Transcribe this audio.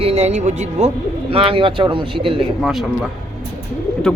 নেয় নিবো, জিতবো না, আমি বাচ্চা ওরকম শীতের লেগে। মাশাল্লাহ। একটু।